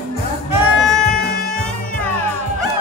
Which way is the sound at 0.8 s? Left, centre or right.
Centre.